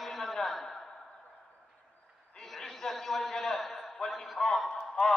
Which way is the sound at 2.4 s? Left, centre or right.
Centre.